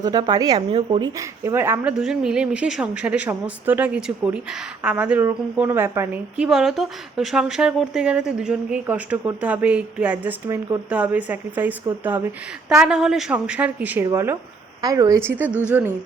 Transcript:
যতটা পারি আমিও করি। এবার আমরা দুজন মিলেমিশে সংসারে সমস্তটা কিছু করি, আমাদের ওরকম কোনো ব্যাপার নেই। কী বলো তো, সংসার করতে গেলে তো দুজনকেই কষ্ট করতে হবে, একটু অ্যাডজাস্টমেন্ট করতে হবে, স্যাক্রিফাইস করতে হবে, তা না হলে সংসার কিসের বলো? আর রয়েছি তো দুজনেই।